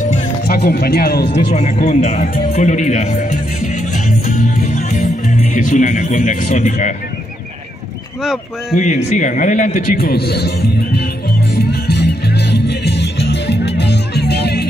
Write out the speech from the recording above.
Acompañados de su anaconda colorida. Es una anaconda exótica. No, pues. Muy bien, sigan. Adelante, chicos.